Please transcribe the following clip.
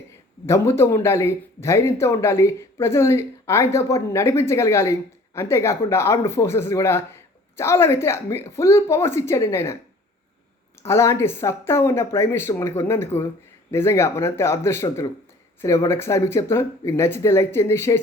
దమ్ముతో ఉండాలి, ధైర్యంతో ఉండాలి, ప్రజల్ని ఆయనతో పాటు నడిపించగలగాలి. అంతేకాకుండా ఆర్మ్డ్ ఫోర్సెస్ కూడా చాలా ఫుల్ పవర్స్ ఇచ్చాడండి ఆయన. అలాంటి సత్తా ఉన్న ప్రైమ్ మినిస్టర్ మనకు ఉన్నందుకు నిజంగా మనంతా అదృష్టవంతులు. సరే, మరొకసారి మీకు చెప్తాను, మీకు నచ్చితే లైక్ చేయండి, షేర్.